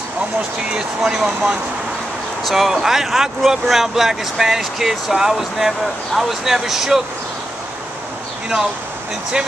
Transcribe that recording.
Almost 2 years, 21 months. So I grew up around black and Spanish kids, so I was never shook, you know, intimidated.